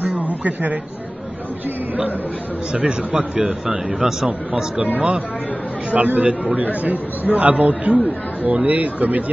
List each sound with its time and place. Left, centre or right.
0.1 s a sound: right
2.7 s a man's voice: right
4.9 s speech: right